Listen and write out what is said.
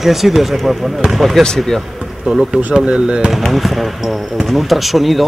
¿Qué sitio se puede poner? Cualquier sitio. Todo lo que usan un ultrasonido.